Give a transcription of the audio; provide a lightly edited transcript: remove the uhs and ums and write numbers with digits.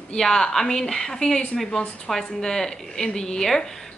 Yeah, I mean, I think I use it maybe once or twice in the year.